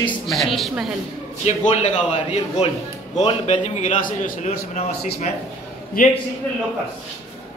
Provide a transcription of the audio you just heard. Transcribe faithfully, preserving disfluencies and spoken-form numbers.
शीश महल। शीश महल। ये गोल्ड लगा हुआ है, real gold, gold Belgium की गिलास है जो सिल्वर से बना हुआ शीश महल। ये एक सीक्रेट लॉकर्स।